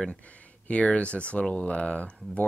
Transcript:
And here's this little